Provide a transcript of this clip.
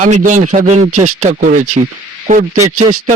আমি দম সাধন চেষ্টা করেছি, করতে চেষ্টা।